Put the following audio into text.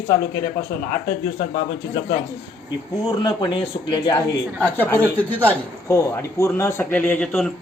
चालू केल्यापासून 8च दिवसात बाबांची जखम ही पूर्णपणे सुकलेली आहे. अशा परिस्थितीत आली. हो, आणि पूर्ण सुकलेली याच्यातून.